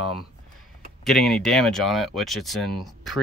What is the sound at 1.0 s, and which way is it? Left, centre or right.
Speech, centre.